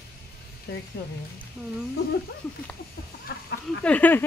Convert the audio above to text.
Search.